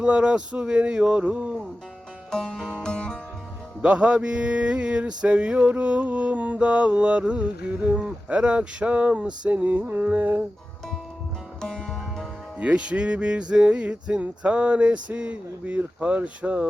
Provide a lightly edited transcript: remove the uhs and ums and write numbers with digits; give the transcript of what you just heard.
Su veriyorum. Daha bir seviyorum dağları gülüm her akşam seninle. Yeşil bir zeytin tanesi bir parça.